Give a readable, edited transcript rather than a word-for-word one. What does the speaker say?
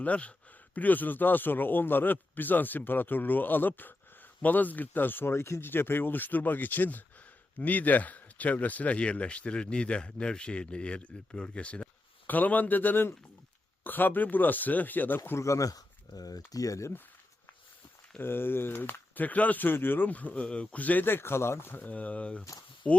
Biliyorsunuz daha sonra onları Bizans İmparatorluğu alıp Malazgirt'ten sonra ikinci cepheyi oluşturmak için Niğde çevresine yerleştirir. Niğde, Nevşehir bölgesine. Kalaman Dede'nin kabri burası ya da kurganı diyelim. Tekrar söylüyorum, kuzeyde kalan